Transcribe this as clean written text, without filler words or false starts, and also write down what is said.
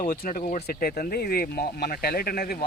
వచ్చినట్టుగా కూడా సెట్ అవుతుంది. ఇది మన టెలైట్ అనేది.